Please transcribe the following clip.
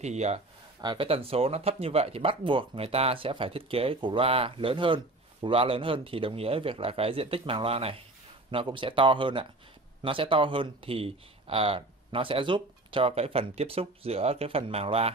Thì cái tần số nó thấp như vậy thì bắt buộc người ta sẽ phải thiết kế củ loa lớn hơn. Củ loa lớn hơn thì đồng nghĩa với việc là cái diện tích màng loa này nó cũng sẽ to hơn ạ. Nó sẽ to hơn thì nó sẽ giúp cho cái phần tiếp xúc giữa cái phần màng loa.